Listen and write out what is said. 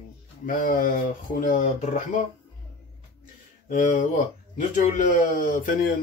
مع خونا بالرحمة. نرجعوا ثاني.